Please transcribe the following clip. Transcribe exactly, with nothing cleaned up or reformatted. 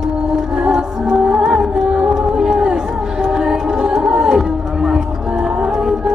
Роман.